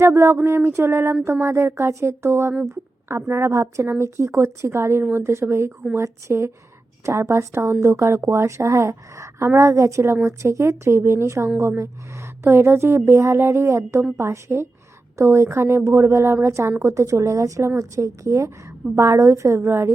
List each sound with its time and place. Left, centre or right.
0.0 s a woman's voice: right